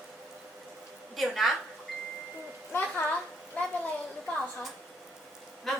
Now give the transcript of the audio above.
เดี๋ยวนะ แม่คะ แม่เป็นอะไรหรือเปล่าคะ นั่ง